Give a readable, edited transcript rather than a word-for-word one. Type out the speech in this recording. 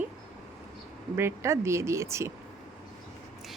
ব্রেডটা দিয়ে দিয়েছি।